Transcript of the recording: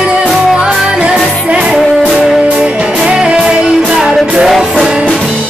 Wanna say you got a girlfriend.